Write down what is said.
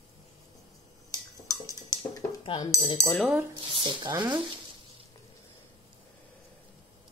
Cambio de color, secamos.